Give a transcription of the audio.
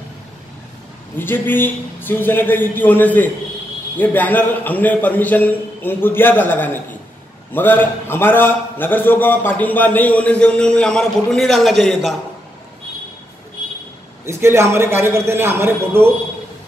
BJP Shiv Sena का युति होने से ये बैनर हमने परमिशन उनको दिया था लगाने की, मगर हमारा नगर सेवक का पाठिंबा नहीं होने से उन्होंने हमारा फोटो नहीं डालना चाहिए था। इसके लिए हमारे कार्यकर्ता ने हमारे फोटो।